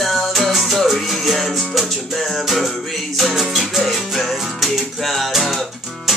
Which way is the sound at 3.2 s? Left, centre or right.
Centre.